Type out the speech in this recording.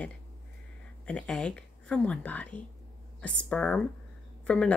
An egg from one body, a sperm from another.